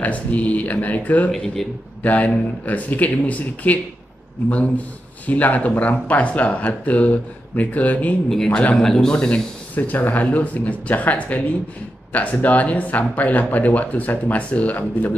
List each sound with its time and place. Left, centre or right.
0.0 s a man's voice: left
1.3 s a man's voice: centre
2.0 s a man's voice: left
8.7 s a man's voice: centre
9.8 s a man's voice: left